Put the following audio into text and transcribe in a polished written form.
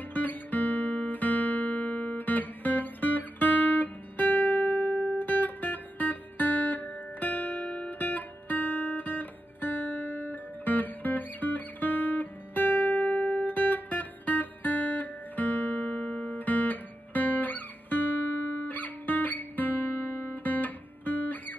(no speech)